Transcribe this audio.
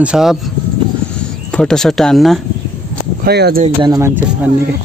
सब फोटोसोटो हान्न। खै अझ एकजना मान्छे भन्ने के।